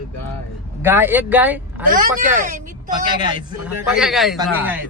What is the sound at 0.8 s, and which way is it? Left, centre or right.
A man's voice, centre.